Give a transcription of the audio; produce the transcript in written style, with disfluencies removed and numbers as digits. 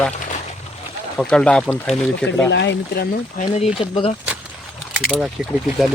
पकडला आपण फायनली खेकडा. पकडलेला आहे मित्रांनो फायनली. याच्यात बघा. हे बघा, खेकडे किती झाले.